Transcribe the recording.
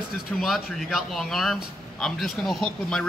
Is too much or you got long arms, I'm just gonna hook with my